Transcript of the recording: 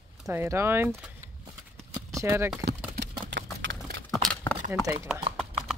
Tyrijn, Tjerk en Tekla.